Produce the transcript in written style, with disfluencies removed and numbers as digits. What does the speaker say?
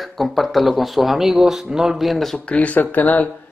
Compártanlo con sus amigos. No olviden de suscribirse al canal.